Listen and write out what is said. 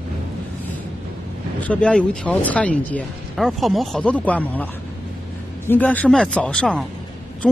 这边有一条餐饮街，而泡馍好多都关门了，应该是卖早上、中。